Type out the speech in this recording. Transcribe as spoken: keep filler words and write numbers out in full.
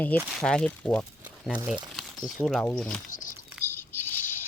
เฮ็ดขาเฮ็ดปวกนั่นแหละที่สู้เราอยู่นั่น